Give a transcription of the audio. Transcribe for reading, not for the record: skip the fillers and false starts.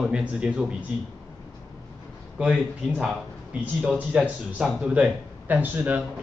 里面直接做笔记。各位平常笔记都记在纸上，对不对？但是呢，